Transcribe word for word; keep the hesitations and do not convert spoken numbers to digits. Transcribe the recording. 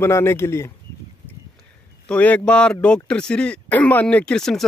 बनाने के लिए। तो एक बार डॉक्टर श्री माननीय कृष्ण।